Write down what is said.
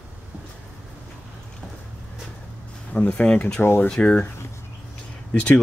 On the fan controllers here, these two